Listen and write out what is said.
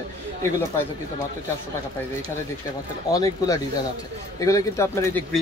এগুলো প্রাইসও কিন্তু মাত্র 400 টাকা প্রাইস। এখানে দেখতে পাচ্ছেন অনেকগুলো ডিজাইন আছে। এগুলো কিন্তু আপনার এই যে।